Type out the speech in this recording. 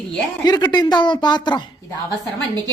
இருக்கட்டும், இந்த அவன் பாத்திரம். இது அவசரமா இன்னைக்கு.